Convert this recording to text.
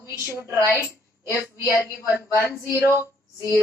We should write if we are given 1 0, 0.